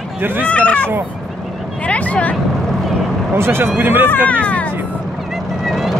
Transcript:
Держись хорошо. Хорошо. Потому что сейчас будем резко вниз идти.